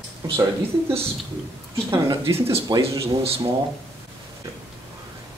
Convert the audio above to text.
I'm sorry, do you think this, just kind of, do you think this blazer's a little small?